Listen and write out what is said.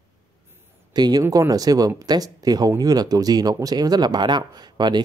Thì những con ở server test thì hầu như là kiểu gì nó cũng sẽ rất là bá đạo, và đến.